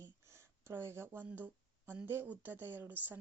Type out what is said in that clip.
ಪ್ರಯೋಗ 1: ಒಂದೇ ಉದ್ದದ ಎರಡು ಸಣ್ಣ.